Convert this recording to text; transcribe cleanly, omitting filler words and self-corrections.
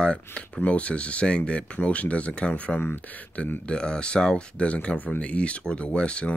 Promotes as saying that promotion doesn't come from the South, doesn't come from the East or the West. It